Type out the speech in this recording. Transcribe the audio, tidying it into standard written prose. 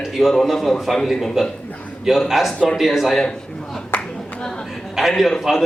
You are one of our family member. You are as naughty as I am and your father.